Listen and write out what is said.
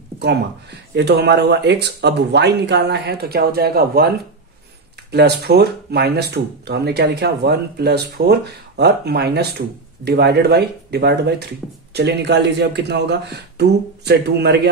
Comma, ये तो हमारा हुआ x। अब y निकालना है तो क्या हो जाएगा 1 + 4 - 2, तो हमने क्या लिखा 1 + 4 और -2 डिवाइडेड बाई 3। चलिए निकाल लीजिए, अब कितना होगा, 2 से 2 मर गया।